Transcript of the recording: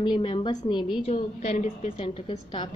Family members ने भी, जो Kennedy space centre के स्टाफ।